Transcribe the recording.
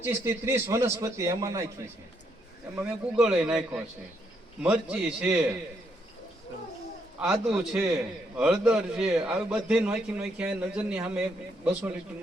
25થી 30 વનસ્પતિ એમાં નાખી છે. એમાં મેં ગુગળ નાખ્યો છે, મરચી છે, આદુ છે, હળદર છે, આવી બધી નાખી નાખી આ નજરની સામે 200 લીટર.